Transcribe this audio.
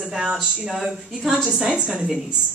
About, you know, you can't just say it's going to Vinnies.